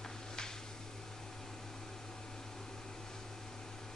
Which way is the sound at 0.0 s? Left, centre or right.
Left.